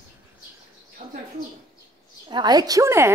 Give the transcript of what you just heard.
아예 키우네.